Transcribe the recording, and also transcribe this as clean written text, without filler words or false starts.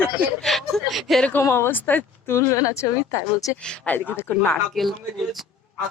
এরকম অবস্থায় তুলবে না ছবি, তাই বলছে। আর এদিকে দেখো নারকেল।